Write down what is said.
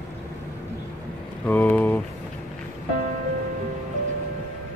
So.